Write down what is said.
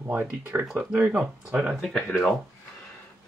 YD carry clip. There you go. So I think I hit it all.